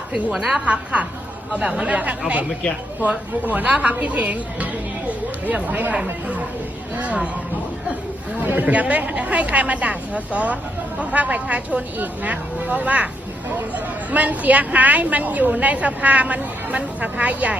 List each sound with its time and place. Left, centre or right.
0.1 s a woman's voice: centre
0.6 s a woman's voice: right
8.4 s a woman's voice: right